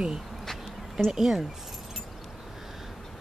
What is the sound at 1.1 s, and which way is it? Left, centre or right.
Speech, centre.